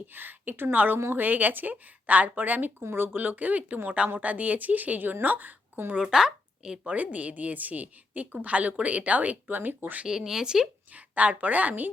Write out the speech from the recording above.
একটু নরমও হয়ে গেছে। তারপরে আমি কুমড়োগুলোকেও একটু মোটা মোটা দিয়েছি, সেই জন্য কুমড়োটা এরপরে দিয়ে দিয়েছি। দিয়ে খুব ভালো করে এটাও একটু আমি কষিয়ে নিয়েছি। তারপরে আমি